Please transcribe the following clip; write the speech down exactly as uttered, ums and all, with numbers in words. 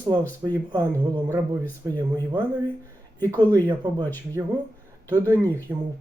Послав своїм ангелом рабові своєму Іванові, і коли я побачив його, то до ніг йому.